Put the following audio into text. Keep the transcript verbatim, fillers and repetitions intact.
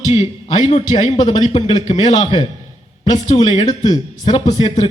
ஐநூற்றி ஐம்பது மதிப்பெண்களுக்கு மேலாக பிளஸ் டூவில் எடுத்து சிறப்பு சேர்த்திருக்க.